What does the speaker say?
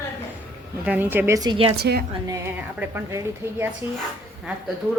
બધા નીચે બેસી ગયા છે અને આપણે પણ રેડી થઈ ગયા છીએ. આજ તો ધૂળ.